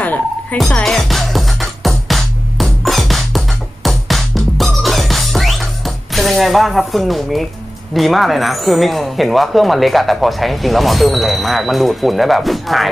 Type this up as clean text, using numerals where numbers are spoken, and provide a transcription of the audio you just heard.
อะคล้ายๆอะ เป็นยังไงบ้างครับคุณหนูมิก ดีมากเลยนะ คือมิกเห็นว่าเครื่องมันเล็กอะแต่พอใช้จริงๆแล้วมอเตอร์มันแรงมาก มันดูดฝุ่นได้แบบหาย